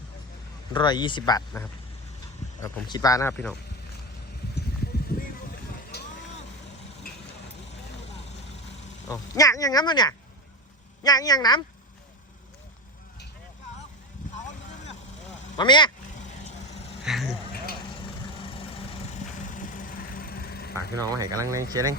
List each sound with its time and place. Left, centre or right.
0.7 s speech: centre
5.9 s vehicle: left
9.0 s speech: centre
15.5 s cat: centre
17.0 s a sound: centre
18.0 s vehicle: centre
21.0 s speech: centre